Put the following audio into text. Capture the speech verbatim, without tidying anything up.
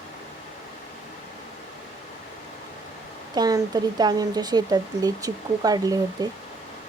त्यानंतर इथं आम्ही आमच्या शेतातले चिक्कू काढले होते.